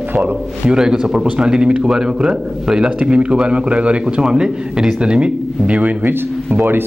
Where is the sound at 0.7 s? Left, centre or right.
Centre.